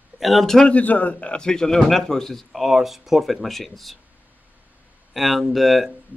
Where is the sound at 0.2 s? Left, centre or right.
Centre.